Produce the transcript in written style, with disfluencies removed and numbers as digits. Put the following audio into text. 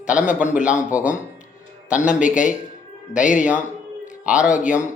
தலைமை பண்பு இல்லாமல் போகும். தன்னம்பிக்கை, தைரியம், ஆரோக்கியம்.